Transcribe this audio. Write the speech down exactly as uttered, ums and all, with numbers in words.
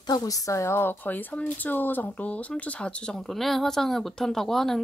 못하고 있어요. 거의 삼 주 정도, 삼 주, 사 주 정도는 화장을 못한다고 하는데.